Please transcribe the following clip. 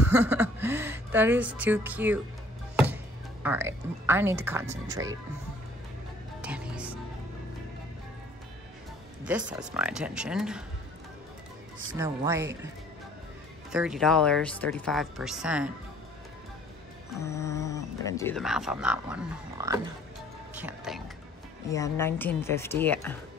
That is too cute. All right, I need to concentrate. Denny's. This has my attention. Snow White, $30, 35%. I'm gonna do the math on that one. Hold on. Can't think. Yeah, $19.50.